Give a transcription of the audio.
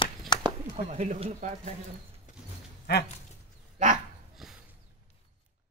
हमारे लोग पास आए। हाँ। ला।